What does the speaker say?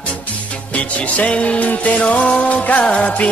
Chi ci sente non capisce.